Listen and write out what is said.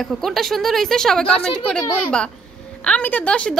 দেখো কোনটা সুন্দর হয়েছে সবাই কমেন্ট করে বলবা। আমি তো 10-এ।